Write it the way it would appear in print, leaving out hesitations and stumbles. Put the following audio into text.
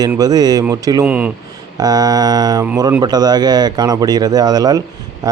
என்பது முற்றிலும் முரண்பட்டதாக காணப்படுகிறது. ஆதலால்.